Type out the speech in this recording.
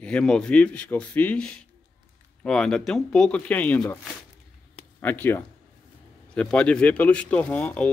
Removíveis que eu fiz. Ó, ainda tem um pouco aqui ainda, ó. Aqui, ó. Você pode ver pelos torrão,